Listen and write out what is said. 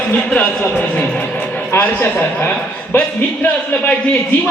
मित्र असला पाहिजे आरशासारखा, बस मित्र असला पाहिजे. जीव.